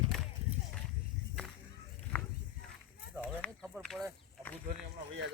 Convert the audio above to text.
હવે નહીં ખબર પડે આ બુધોની હમણાં વૈયા.